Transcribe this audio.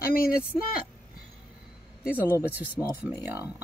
I mean, it's not, these are a little bit too small for me, y'all.